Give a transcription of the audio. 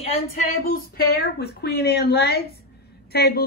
End tables pair with Queen Anne legs. Tables.